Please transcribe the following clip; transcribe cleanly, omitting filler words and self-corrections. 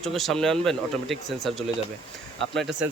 চোখের সামনে আনবেন, অটোমেটিক সেন্সার চলে যাবে। আপনার এটা।